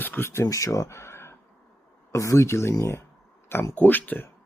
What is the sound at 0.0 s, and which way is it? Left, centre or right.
Speech, left.